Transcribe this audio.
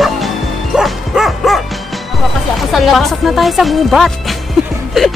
Kasi ako sa labas. Pasok na tayo sa gubat.